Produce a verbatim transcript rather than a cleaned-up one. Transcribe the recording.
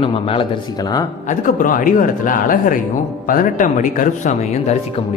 நம்ம மேலே தரிசிக்கலாம். அதுக்கப்புறம் அடிவாரத்தில் அழகரையும் பதினெட்டாம் படி கருப்புசாமியையும் தரிசிக்க முடியும்.